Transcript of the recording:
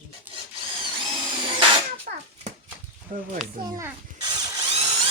Давай, доня.